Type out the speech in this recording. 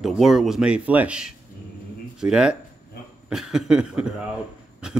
The Word was made flesh. Mm-hmm. See that? Yep. Work it out.